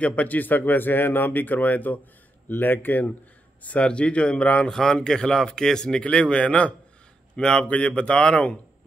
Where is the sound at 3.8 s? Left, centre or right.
Left.